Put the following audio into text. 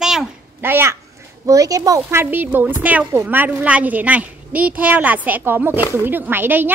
Cell. Đây ạ. Với cái bộ khoan pin 4 cell của Marula như thế này, đi theo là sẽ có một cái túi đựng máy đây nhá.